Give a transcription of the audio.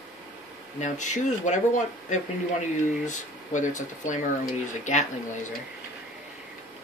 Now choose whatever weapon you want to use, whether it's like the flamer or I'm going to use a Gatling laser.